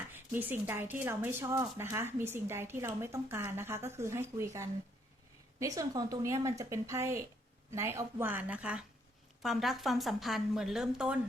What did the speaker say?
มีสิ่งใดที่เราไม่ชอบนะคะ มีสิ่งใดที่เราไม่ต้องการนะคะ ก็คือให้คุยกัน ในส่วนของตรงนี้มันจะเป็นไพ่ Knight of Wands นะคะ ความรักความสัมพันธ์เหมือนเริ่มต้น